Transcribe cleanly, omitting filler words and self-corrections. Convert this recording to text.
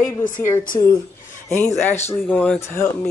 Gabe is here too, and he's actually going to help me.